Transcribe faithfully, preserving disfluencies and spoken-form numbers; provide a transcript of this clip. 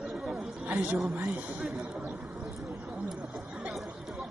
Allez Jérôme, allez.